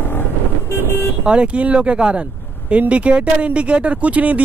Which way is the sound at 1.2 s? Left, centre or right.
Right.